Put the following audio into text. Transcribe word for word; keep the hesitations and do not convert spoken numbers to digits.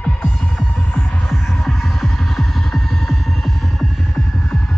(no speech)